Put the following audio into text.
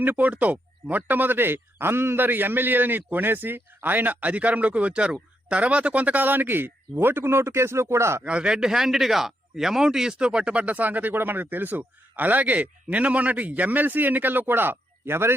వెన్నుపోటుతో మొట్టమొదటి అందరి ఎమ్మెల్యేలని కొనేసి ఆయన అధికారంలోకి వచ్చారు. తర్వాత కొంతకాలానికి ఓటుకు నోటు కేసులో కూడా రెడ్ హ్యాండెడ్గా అమౌంట్ ఇస్తూ పట్టుబడ్డ సంగతి కూడా మనకు తెలుసు. అలాగే నిన్న మొన్నటి ఎమ్మెల్సీ ఎన్నికల్లో కూడా ఎవరైతే